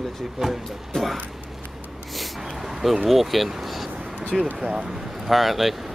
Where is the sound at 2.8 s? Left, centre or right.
Centre.